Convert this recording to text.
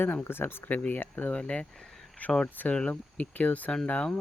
നമുക്ക് സബ്സ്ക്രൈബ് ചെയ്യാം. അതുപോലെ ഷോർട്സുകളും മിക്ക ദിവസം ഉണ്ടാവും.